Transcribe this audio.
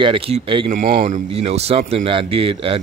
Got to keep egging them on. You know, something I did.